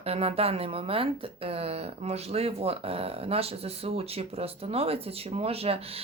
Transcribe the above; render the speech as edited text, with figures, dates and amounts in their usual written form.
На даний момент, можливо, наше ЗСУ чи приостановиться, чи може.